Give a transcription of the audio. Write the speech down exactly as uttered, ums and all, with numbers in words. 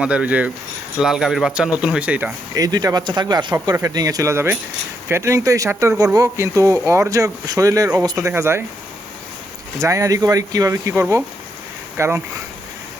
আমাদের ওই যে লাল গাভীর বাচ্চা নতুন হয়েছে, এটা এই দুইটা বাচ্চা থাকবে আর সব করে ফ্যাটেনিংয়ে চলে যাবে। ফ্যাটেনিং তো এই সারটার করবো, কিন্তু ওর যে শরীরের অবস্থা দেখা যায়, জানি না রিকভারি কীভাবে কী করব, কারণ।